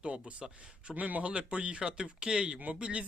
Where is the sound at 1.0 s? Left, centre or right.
Right.